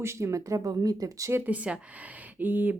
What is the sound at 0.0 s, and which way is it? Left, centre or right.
Speech, right.